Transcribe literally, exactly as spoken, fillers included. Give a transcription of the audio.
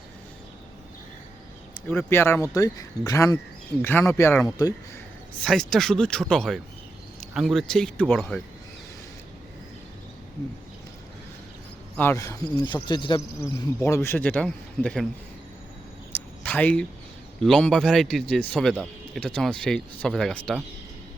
এগুলো পেয়ারার মতোই, ঘ্রাণ ঘ্রাণও পেয়ারার মতোই, সাইজটা শুধু ছোট হয়, আঙ্গুরের চেয়ে একটু বড় হয়। আর সবচেয়ে যেটা বড় বিষয় যেটা দেখেন, থাই লম্বা ভ্যারাইটির যে সবেদা, এটা হচ্ছে আমার সেই সবেদা গাছটা।